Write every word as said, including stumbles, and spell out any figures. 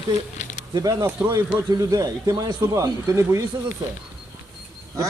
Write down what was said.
Ти себе настроїв проти людей, і ти маєш собаку. Ти не боїшся за це?